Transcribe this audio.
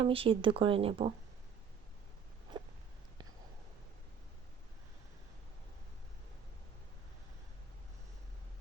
আমি সিদ্ধ করে নেব।